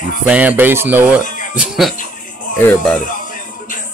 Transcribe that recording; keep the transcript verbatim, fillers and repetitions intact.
Your fan base know it. Everybody.